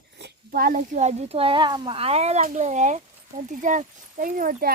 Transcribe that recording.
पालकची भाजी थोड्या आया लागलेल्या आहे, पण तिच्या काही नाही होत्या.